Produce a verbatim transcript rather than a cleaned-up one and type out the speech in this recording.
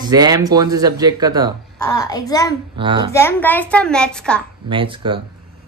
Exam कौन से subject का था? एग्जाम हाँ। एग्जाम गाइस था मैथ्स का। मैथ्स का।